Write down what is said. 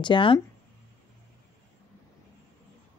Jam.